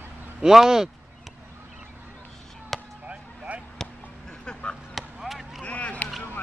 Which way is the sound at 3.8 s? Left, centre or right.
Centre.